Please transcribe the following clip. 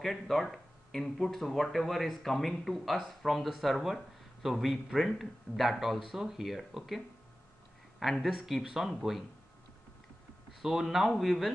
Socket dot input, so whatever is coming to us from the server, so we print that also here. Okay, and this keeps on going. So now we will